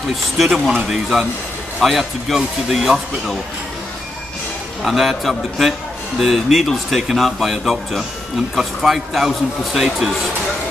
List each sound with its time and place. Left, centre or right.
0.1 s a man's voice: centre
1.8 s a man's voice: centre
4.8 s a man's voice: centre